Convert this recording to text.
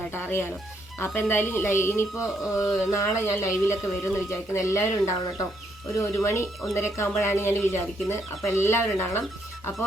കേട്ടോ, അറിയാലോ. അപ്പോൾ എന്തായാലും ഇനിയിപ്പോൾ നാളെ ഞാൻ ലൈവിലൊക്കെ വരുമെന്ന് വിചാരിക്കുന്നത്. എല്ലാവരും ഉണ്ടാവണം കേട്ടോ. ഒരു 1 മണി 1:30 ആകുമ്പോഴാണ് ഞാൻ വിചാരിക്കുന്നത്. അപ്പോൾ എല്ലാവരും ഉണ്ടാവണം. അപ്പോൾ.